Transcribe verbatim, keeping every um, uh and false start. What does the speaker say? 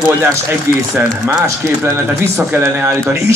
Megoldás egészen másképp lenne, tehát vissza kellene állítani.